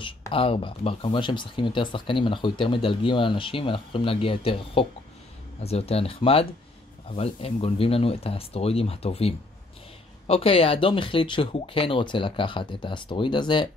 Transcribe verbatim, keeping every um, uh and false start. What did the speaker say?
ארבע. כמובן שהם משחקים יותר שחקנים, אנחנו יותר מדלגים על אנשים ואנחנו יכולים להגיע יותר רחוק, אז זה יותר נחמד, אבל הם גונבים לנו את האסטרואידים הטובים. אוקיי, האדום החליט שהוא כן רוצה לקחת את האסטרואיד הזה.